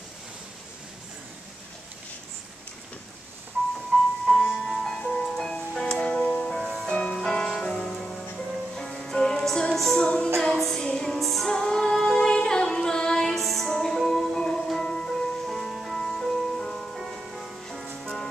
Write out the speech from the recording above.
There's a song that's inside of my soul.